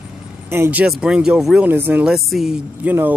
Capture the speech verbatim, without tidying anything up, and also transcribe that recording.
And just bring your realness and let's see, you know,